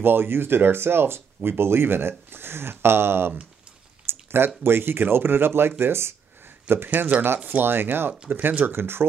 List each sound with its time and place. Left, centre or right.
0.0 s speech: right
4.1 s a sound: right
4.6 s speech: right
6.7 s speech: right
7.4 s speech: right